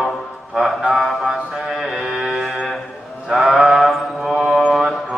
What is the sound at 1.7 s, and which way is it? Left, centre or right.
Speech, centre.